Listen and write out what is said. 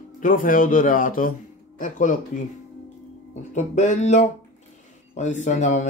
Trofeo dorato, eccolo qui, molto bello. Adesso andiamo a